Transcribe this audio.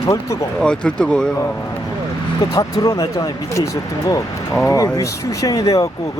덜 뜨거. 덜 뜨거워요. 그 다 드러났잖아요. 밑에 있었던 거. 그게 예. restriction이 돼갖고.